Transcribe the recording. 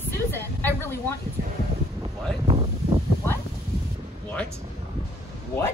Susan, I really want you to. What? What? What? What?